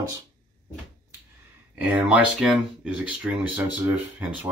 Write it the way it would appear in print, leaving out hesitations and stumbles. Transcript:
And my skin is extremely sensitive, hence why